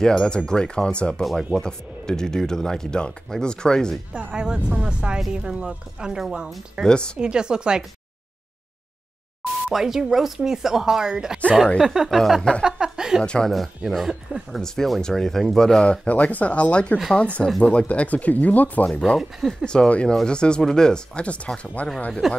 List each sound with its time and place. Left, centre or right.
0.0 s speech: centre
4.1 s speech: centre
7.2 s speech: centre
9.7 s speech: centre
12.6 s a sound: centre
13.2 s speech: centre
18.9 s speech: centre
22.2 s speech: centre